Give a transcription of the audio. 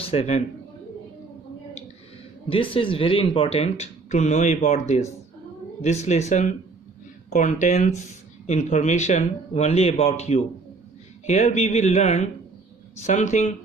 7. This is very important to know about this. This lesson contains information only about you. Here we will learn something.